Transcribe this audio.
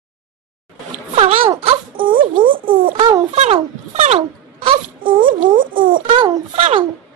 7, S-E-V-E-N, 7, 7, S-E-V-E-N, 7.